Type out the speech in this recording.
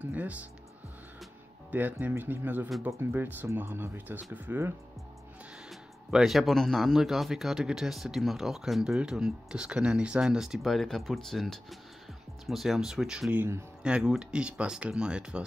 Ist. Der hat nämlich nicht mehr so viel Bock, ein Bild zu machen, habe ich das Gefühl. Weil ich habe auch noch eine andere Grafikkarte getestet, die macht auch kein Bild und das kann ja nicht sein, dass die beide kaputt sind. Das muss ja am Switch liegen. Ja gut, ich bastel mal etwas.